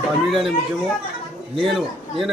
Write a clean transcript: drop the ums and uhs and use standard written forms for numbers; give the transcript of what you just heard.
ఆ మీడియానే ముఖ్యము. నేను.